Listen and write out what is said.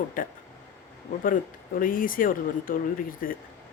விட்டேன். பாருங்க, எவ்வளோ ஈஸியாக வருது பாருங்க தோல் உரிக்கிறதுக்கு.